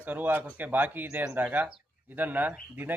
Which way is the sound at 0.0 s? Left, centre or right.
Right.